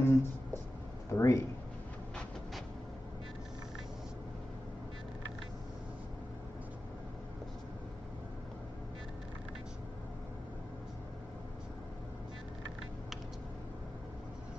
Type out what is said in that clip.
3.